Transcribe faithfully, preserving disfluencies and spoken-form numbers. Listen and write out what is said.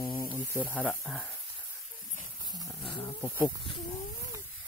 Unsur hara, uh, pupuk.